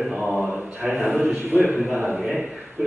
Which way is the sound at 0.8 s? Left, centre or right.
Right.